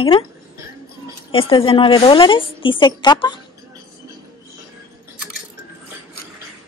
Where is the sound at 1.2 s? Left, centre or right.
Centre.